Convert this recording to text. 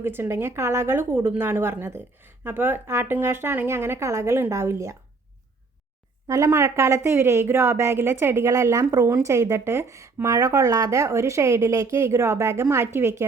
ഉപയോഗിച്ചിട്ടുണ്ടെങ്കിൽ കളകൾ കൂടും എന്നാണ് പറഞ്ഞത്. അപ്പോൾ ആട്ടുംകാഷ്ടമാണെങ്കിൽ അങ്ങനെ കളകൾ ഉണ്ടാവില്ല. നല്ല മഴക്കാലത്ത് ഇവർ ഈ ഗ്രോ ബാഗിലെ ചെടികളെല്ലാം പ്രൂൺ ചെയ്തിട്ട് മഴ കൊള്ളാതെ ഒരു ഷെയ്ഡിലേക്ക് ഈ ഗ്രോ ബാഗ് മാറ്റി വെക്കുക.